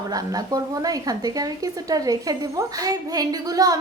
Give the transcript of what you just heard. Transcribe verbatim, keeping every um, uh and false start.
রান্না করব না, এখান থেকে আমি কিছুটা রেখে দিব। এই ভেন্ডিগুলো।